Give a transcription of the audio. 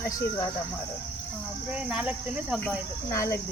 ಆಶೀರ್ವಾದ ಮಾಡೋದು. ಅಂದರೆ 4 ದಿನದ ಹಬ್ಬ ಇದು. 4.